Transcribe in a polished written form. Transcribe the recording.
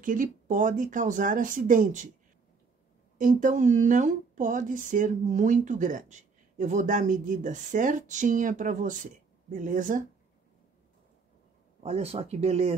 Que ele pode causar acidente. Então, não pode ser muito grande. Eu vou dar a medida certinha para você, beleza? Olha só que beleza.